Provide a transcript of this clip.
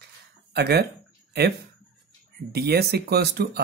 अगर if ds equals to